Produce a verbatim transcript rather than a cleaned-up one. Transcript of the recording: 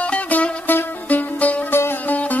(no speech)